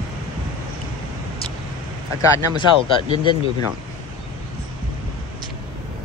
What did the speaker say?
อากาศยามมื้อเช้าก็เย็นๆ อยู่พี่น้อง